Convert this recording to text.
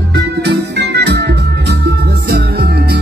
Yes, I.